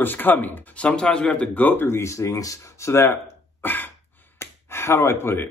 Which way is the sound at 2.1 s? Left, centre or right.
Left.